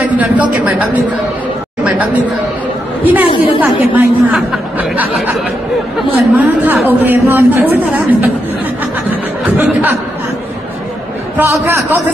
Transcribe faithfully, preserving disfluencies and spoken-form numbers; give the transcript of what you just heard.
ทีมงานพี่ก้องเก็บไมค์แป๊บนึง เก็บไมค์แป๊บนึง พี่แมนจิรศักดิ์เก็บไมค์ค่ะ เหมือนมากค่ะ โอเคพร้อมค่ะโอ้ยแต่ละ พร้อมค่ะกล้อง